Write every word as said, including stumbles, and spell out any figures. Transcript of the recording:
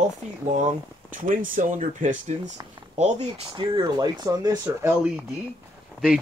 Feet long, twin cylinder pistons. All the exterior lights on this are L E D. They